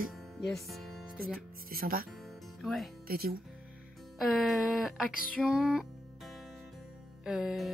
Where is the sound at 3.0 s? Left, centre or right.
Right.